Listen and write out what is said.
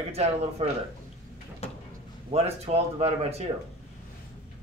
Break it down a little further. What is 12 divided by 2?